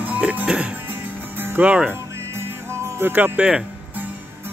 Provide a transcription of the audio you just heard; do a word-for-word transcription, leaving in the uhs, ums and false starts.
Gloria, look up there.